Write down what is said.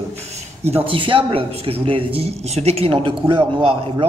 Identifiable, puisque je vous l'ai dit, il se décline en deux couleurs, noir et blanc.